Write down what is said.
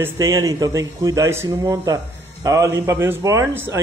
Tem ali, então tem que cuidar e se não montar. Aí, ó, limpa bem os bornes.